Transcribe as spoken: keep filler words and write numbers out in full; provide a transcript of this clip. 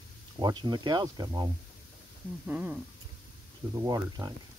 Watching the cows come home Mm-hmm. to the water tank.